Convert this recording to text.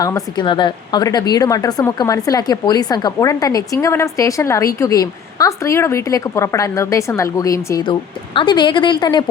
താമസിക്കുന്നത്. അവരുടെ വീടും അഡ്രസ്സും ഒക്കെ മനസ്സിലാക്കിയ പോലീസ് സംഘം ഉടൻ തന്നെ ചിങ്ങവനം സ്റ്റേഷനിൽ അറിയിക്കുകയും ആ സ്ത്രീയുടെ വീട്ടിലേക്ക് പുറപ്പെടാൻ നിർദ്ദേശം നൽകുകയും ചെയ്തു. അതിവേഗതയിൽ തന്നെ.